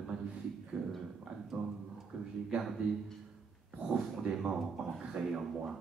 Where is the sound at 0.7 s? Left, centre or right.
Right.